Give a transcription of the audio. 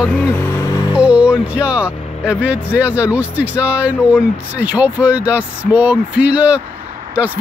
Und ja, er wird sehr, sehr lustig sein und ich hoffe, dass morgen viele das